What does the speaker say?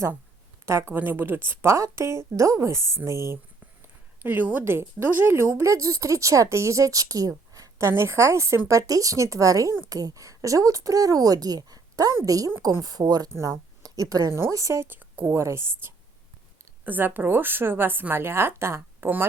Так вони будуть спати до весни. Люди дуже люблять зустрічати їжачків, та нехай симпатичні тваринки живуть в природі, там, де їм комфортно, і приносять користь. Запрошую вас, малята, помалювати.